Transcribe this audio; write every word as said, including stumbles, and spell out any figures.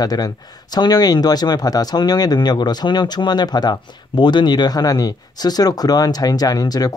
자들은 성령의 인도하심을 받아 성령의 능력으로 성령 충만을 받아 모든 일을 하나니 스스로 그러한 자인지 아닌지를.